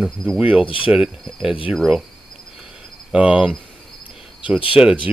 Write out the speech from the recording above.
The wheel to set it at 0. So it's set at 0.